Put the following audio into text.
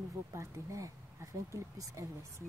Nouveaux partenaires afin qu'ils puissent investir.